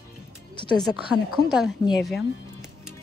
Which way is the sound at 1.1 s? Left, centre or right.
Centre.